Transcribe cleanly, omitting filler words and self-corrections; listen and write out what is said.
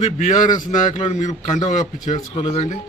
BRS నాయకులను మీరు కండవ కప్పి చేర్చుకోలేదండి.